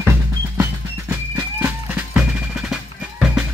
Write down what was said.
(no speech)